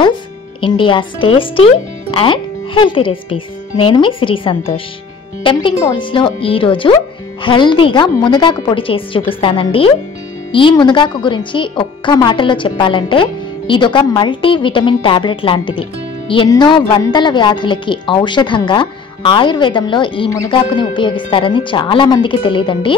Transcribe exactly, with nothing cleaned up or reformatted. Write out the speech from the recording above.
India's tasty and healthy recipes. నేను మీ సిరి Santosh. Tempting బౌల్స్లో ఈరోజు హెల్తీగా మునగాకు పొడి చేసి చూపిస్తానండి. ఈ మునగాకు గురించి ఒక్క మాటలో చెప్పాలంటే ఇదొక multi vitamin tablet లాంటిది. ఎన్నో వందల వ్యాధులకి ఔషధంగా ఆయుర్వేదంలో ఈ మునగాకుని ఉపయోగిస్తారని చాలా మందికి తెలియదండి.